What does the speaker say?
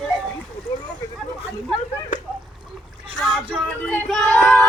Sajani.